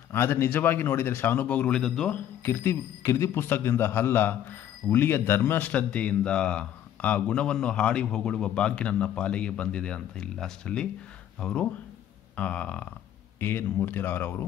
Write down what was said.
ಆದರೆ ನಿಜವಾಗಿ ನೋಡಿದರೆ ಶಾನುಭೋಗರು ಉಳಿದದ್ದು ಕೀರ್ತಿ ಪುಸ್ತಕದಿಂದ ಅಲ್ಲ, ಹುಲಿಯ ಧರ್ಮಶ್ರದ್ಧೆಯಿಂದ. ಆ ಗುಣವನ್ನು ಹಾಡಿ ಹೊಗಳುವ ಭಾಗ್ಯ ನನ್ನ ಪಾಲಿಗೆ ಬಂದಿದೆ ಅಂತ ಇಲ್ಲಿ ಲಾಸ್ಟಲ್ಲಿ ಅವರು ಎನ್ ಮೂರ್ತಿರಾವ್ರವರು.